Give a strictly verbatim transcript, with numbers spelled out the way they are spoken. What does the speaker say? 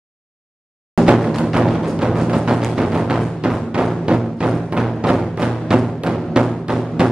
(no speech)